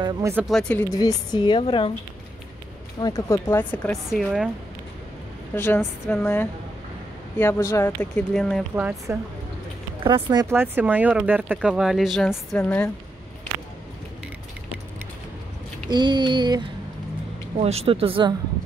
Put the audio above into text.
Мы заплатили 200 евро. Ой, какое платье красивое. Женственное. Я обожаю такие длинные платья. Красное платье мое Роберто Кавалли, женственное. И... Ой, что это за...